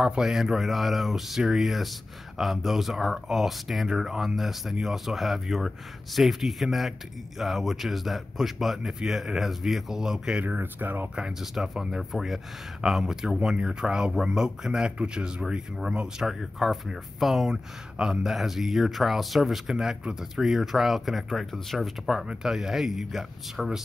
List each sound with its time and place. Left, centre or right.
0.0 s speech: centre
10.4 s speech: right
11.1 s speech: centre